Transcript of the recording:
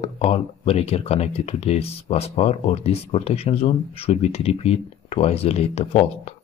All breaker connected to this busbar or this protection zone should be tripped to isolate the fault.